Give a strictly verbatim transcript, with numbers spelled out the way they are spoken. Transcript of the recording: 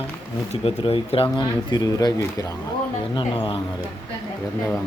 நூற்றி பத்து ரூபா விற்கிறாங்க, நூற்றி இருபது ரூபாய்க்கு விற்கிறாங்க. என்னென்ன வாங்குறது, எந்த வாங்க.